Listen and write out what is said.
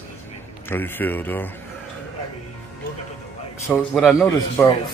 How you feel, dog? So what I noticed about